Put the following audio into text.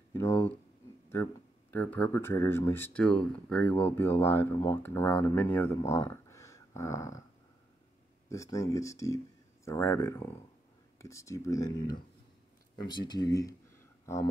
You know, their perpetrators may still very well be alive and walking around, and many of them are. This thing gets deep. The rabbit hole gets deeper than you know. MCTV.